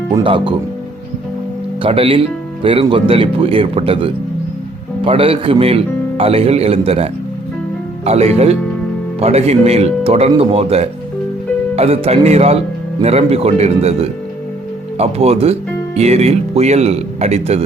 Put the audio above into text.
உண்டாக்கும். கடலில் பெருங்கொந்தளிப்பு ஏற்பட்டது. படகுக்கு மேல் அலைகள் எழுந்தன. அலைகள் படகின் மேல் தொடர்ந்து மோத அது தண்ணீரால் நிரம்பிக் கொண்டிருந்தது. அப்போது ஏரியில் புயல் அடித்தது.